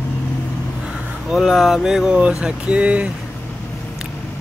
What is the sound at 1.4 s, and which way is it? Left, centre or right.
Speech, centre.